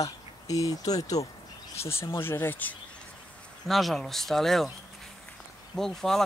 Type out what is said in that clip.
I to je to što se može reći. Nažalost, ali evo, Bogu hvala.